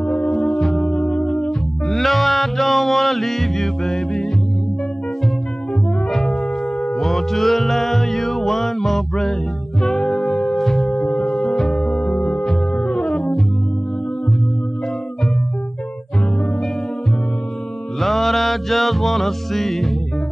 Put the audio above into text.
No, I don't want to leave you, baby. Want to allow you one more break. Lord, I just want to see.